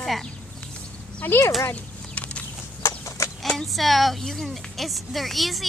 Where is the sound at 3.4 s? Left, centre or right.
Centre.